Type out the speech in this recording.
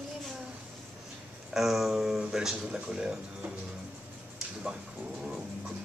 Les Châteaux de la colère de Baricco, ou comme.